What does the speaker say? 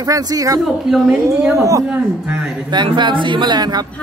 แฟนซีครับ 16 กิโลเมตรนี่จะเยอะกว่าเพื่อน ใช่ แต่งแฟนซีมาแลนครับ